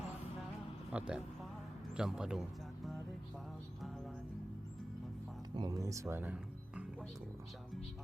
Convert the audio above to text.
ป้าแตน จำปาดง มุมนี้สวยนะ